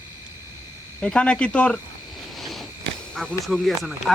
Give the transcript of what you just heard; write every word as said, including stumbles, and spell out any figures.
এখানে কি তোর আর কোনো সঙ্গী আছে নাকি?